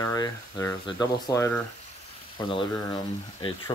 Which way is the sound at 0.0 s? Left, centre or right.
Centre.